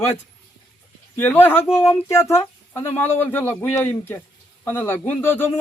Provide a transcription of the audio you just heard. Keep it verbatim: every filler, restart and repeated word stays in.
વચ પેલો હગો આમ કે થા અને મારો બોલ લઘુ એમ કે, અને લઘુન તો જો હું.